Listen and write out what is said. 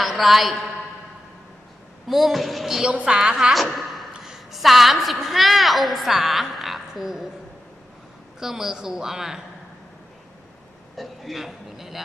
อย่างไร มุมกี่องศาคะ 35 องศาอ่ะครู เครื่องมือครูเอามา อ่ะอยู่ไหนแล้ว